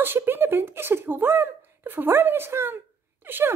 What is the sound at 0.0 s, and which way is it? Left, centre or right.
Speech, right.